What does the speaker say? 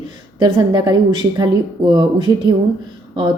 तर संध्याकाळी उशीखाली उशी ठेवून.